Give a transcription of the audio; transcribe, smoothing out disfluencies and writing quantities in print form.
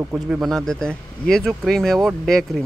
कुछ भी बना देते हैं। ये जो क्रीम है वो डे क्रीम।